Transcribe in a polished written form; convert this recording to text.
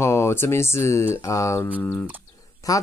后这边是它。